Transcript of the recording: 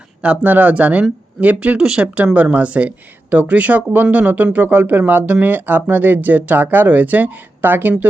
আপনারা জানেন April two September মাসে। তো কৃষক বন্ধু নতুন প্রকল্পের মাধ্যমে আপনাদের যে টাকা রয়েছে তা কিন্তু